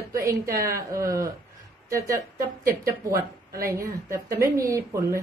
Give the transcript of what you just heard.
ตัวเองจะ เจ็บจะปวดอะไรเงี้ยแต่ไม่มีผลเลย